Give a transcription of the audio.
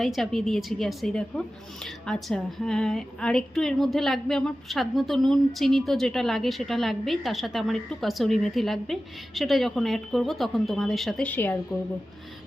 চাপিয়ে দিয়েছি গ্যাসেই দেখো। আচ্ছা হ্যাঁ, আর একটু এর মধ্যে লাগবে আমার স্বাদ মতো নুন, চিনি তো যেটা লাগে সেটা লাগবেই, তার সাথে আমার একটু কাসুরি মেথি লাগবে, সেটা যখন অ্যাড করব তখন তোমাদের সাথে শেয়ার করব।